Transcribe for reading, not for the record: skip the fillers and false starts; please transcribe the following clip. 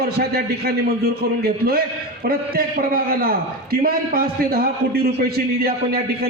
वर्षात या ठिकाणी मंजूर करून घेतलोय. प्रत्येक प्रभागाला किमान 5 ते 10 कोटी रुपयाची निधी आपण या ठिकाणी.